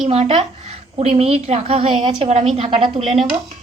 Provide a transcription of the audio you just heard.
কিমাটা 20 minute রাখা হয়ে গেছে, এবার আমি ঢাকাটা তুলে নেব।